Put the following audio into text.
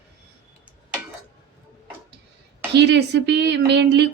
He recipe mainly.